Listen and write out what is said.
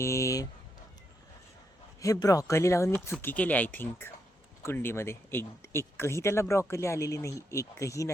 हे ब्रॉकली लावून मी चुकी केली I think. कुंडीमध्ये एकही त्याला ब्रॉकली आलेली नाही, एकही नाही.